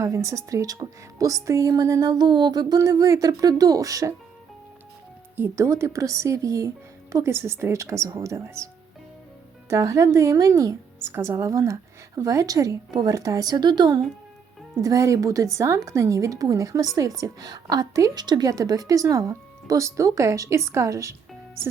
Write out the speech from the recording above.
Він сестричку, пусти мене на лови, бо не витерплю довше. І доти просив її, поки сестричка згодилась. Та гляди мені, сказала вона, ввечері повертайся додому. Двері будуть замкнені від буйних мисливців, а ти, щоб я тебе впізнала, постукаєш і скажеш: